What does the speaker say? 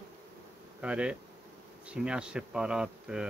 care ținea separat.